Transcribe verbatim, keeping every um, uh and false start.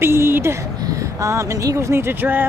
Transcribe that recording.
Speed. Um, and Eagles need to draft.